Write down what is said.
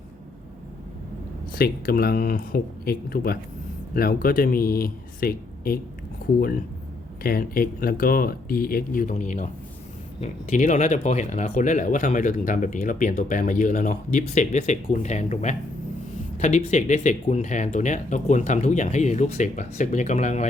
Sec กำลัง 6x ถูกป่ะ แล้วก็จะมี sec x คูณ tan x แล้วก็ dx อยู่ตรงนี้เนาะ ทีนี้เราน่าจะพอเห็นอนาคตได้แหละว่าทำไมเราถึงทำแบบนี้ เราเปลี่ยนตัวแปรมาเยอะแล้วเนาะ diff sec ได้ sec คูณ tan ถูกไหม ถ้า diff sec ได้ sec คูณ tan ตัวเนี้ยเราควรทำทุกอย่างให้อยู่ในรูป sec ป่ะ sec มันจะกำลังอะไร